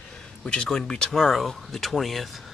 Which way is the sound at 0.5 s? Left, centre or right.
Centre.